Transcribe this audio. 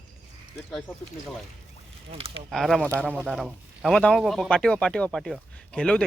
एक कैसा पीस निघाला आहे. आरामात, आरामात, आरामात. थांबा, थांबा बाप्पा, पाठीवा, पाठीवा, पाठीवा. खेळवू दे.